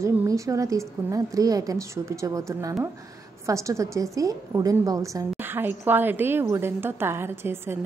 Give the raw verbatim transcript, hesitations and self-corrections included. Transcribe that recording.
మీషోలో తీసుకున్న three items చూపించబోతున్నాను. ఫస్ట్ వచ్చేసి వుడెన్ బౌల్స్ అండి. హై క్వాలిటీ వుడెన్తో తయారు చేసిన.